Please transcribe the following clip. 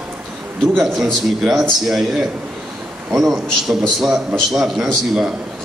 Druga transmigracija je ono što Bachelard naziva